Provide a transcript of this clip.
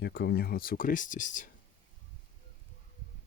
Яка в нього цукристість.